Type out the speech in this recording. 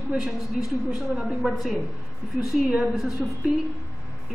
Equations, these two equations are nothing but same. If you see here, this is 50.